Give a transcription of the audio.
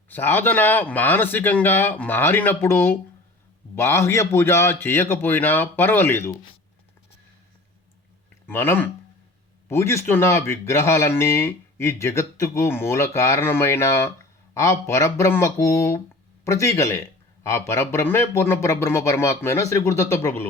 సాధన మానసికంగా మారినప్పుడు బాహ్య పూజ చేయకపోయినా పర్వాలేదు. మనం పూజిస్తున్న విగ్రహాలన్నీ ఈ జగత్తుకు మూల కారణమైన ఆ పరబ్రహ్మకు ప్రతీకలే. ఆ పరబ్రహ్మే పూర్ణ పరబ్రహ్మ పరమాత్మైన శ్రీ గురుదత్త ప్రభులు.